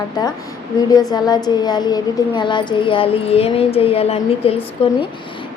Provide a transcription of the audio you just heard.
Videos ఎలా చేయాలి, editing ఎలా చేయాలి, ఏమేం చేయాలి అన్నీ తెలుసుకొని.